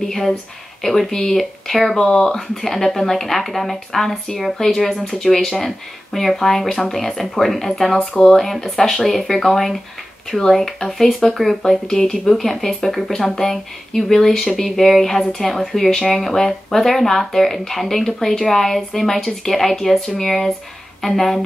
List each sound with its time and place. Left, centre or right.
0.0 s speech: centre
2.0 s speech: centre